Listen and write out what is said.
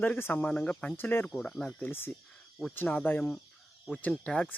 అందరికీ సమానంగా పంచలేరు కూడా నాకు తెలిసి. వచ్చిన ఆదాయం, వచ్చిన ట్యాక్స్.